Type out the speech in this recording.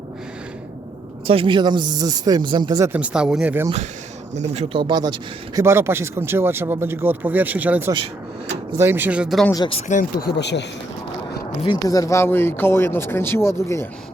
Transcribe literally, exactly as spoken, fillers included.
Coś mi się tam z, z tym, z M T Z-em stało, nie wiem. Będę musiał to obadać. Chyba ropa się skończyła, trzeba będzie go odpowietrzyć, ale coś... Zdaje mi się, że drążek skrętu chyba się gwinty zerwały i koło jedno skręciło, a drugie nie.